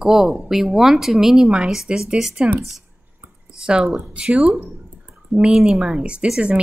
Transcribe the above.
Goal. We want to minimize this distance. So to minimize. This is the